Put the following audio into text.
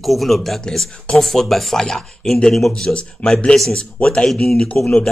Coven of darkness, come forth by fire in the name of Jesus. My blessings, what are you doing in the coven of darkness?